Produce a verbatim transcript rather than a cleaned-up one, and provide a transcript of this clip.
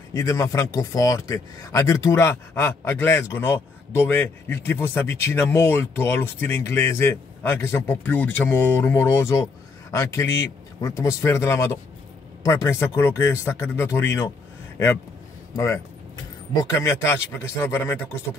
Idem a Francoforte, addirittura a, a Glasgow, no? Dove il tifo si avvicina molto allo stile inglese, anche se è un po' più, diciamo, rumoroso, anche lì un'atmosfera della Madonna. Poi pensa a quello che sta accadendo a Torino e vabbè, bocca mia tace, perché sennò veramente a questo punto.